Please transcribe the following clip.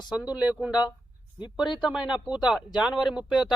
సందు లేకుండా విపరీతమైన పూత. జనవరి 30వ.